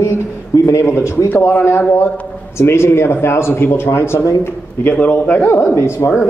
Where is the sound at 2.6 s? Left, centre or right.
Left.